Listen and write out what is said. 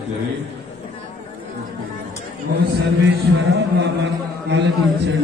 ఓ సర్వేశ్వర, మా ఆలకించండి.